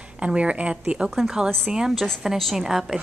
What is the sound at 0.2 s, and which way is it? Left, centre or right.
A woman's voice, right.